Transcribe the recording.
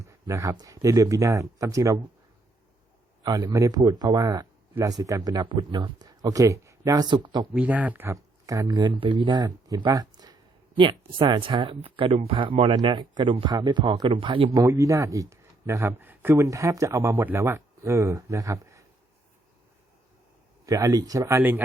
นะครับในเรือนวินาศตามจริงเรา ไม่ได้พูดเพราะว่าราศีกันเป็นดาวพุธเนาะโอเค ดาวศุกร์ตกวินาศครับ การเงินไปวินาศเห็นปะ เนี่ยสาชะกระดุมพระมรณะกระดุมพระไม่พอกระดุมพระยังโมวินาศอีกนะครับ คือมันแทบจะเอามาหมดแล้วอะ นะครับ เหลืออลิใช่ไหมอาเลง